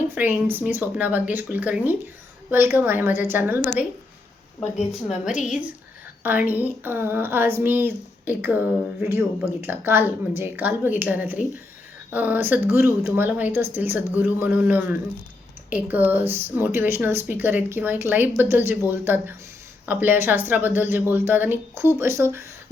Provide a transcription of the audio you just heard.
Friends, मी Swapna Bhagyesh Kulkarni. Welcome आहे माझ्या चॅनलमध्ये भाग्येश मेमरीज. आणि आज मी एक व्हिडिओ बघितला काल, म्हणजे काल बघितला रात्री. सद्गुरू तुम्हाला माहीत असतील, सद्गुरू म्हणून एक मोटिवेशनल स्पीकर आहेत किंवा एक लाईफबद्दल जे बोलतात, आपल्या शास्त्राबद्दल जे बोलतात आणि खूप असं.